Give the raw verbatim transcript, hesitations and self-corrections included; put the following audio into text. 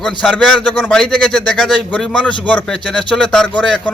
যখন সার্ভেয়ার যখন বাড়িতে গেছে, দেখা যায় গরিব মানুষ ঘর পেয়েছেন, আসলে তার ঘরে এখন।